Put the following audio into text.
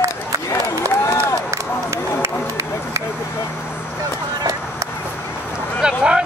You got time.